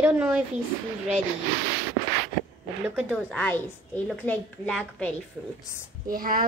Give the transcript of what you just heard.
I don't know if he's ready, but look at those eyes. They look like blackberry fruits. They have